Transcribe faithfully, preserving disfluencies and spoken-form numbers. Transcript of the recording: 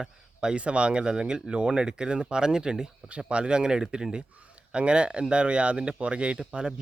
പൈസ വാങ്ങരുത് അല്ലെങ്കിൽ ലോൺ എടുക്കരുതെന്ന് പറഞ്ഞിട്ടുണ്ട്. പക്ഷേ പലരും അങ്ങനെ എടുത്തിട്ടുണ്ട്. അങ്ങനെ എന്താ പറയുക, അതിന്റെ പുറകെയായിട്ട് പല.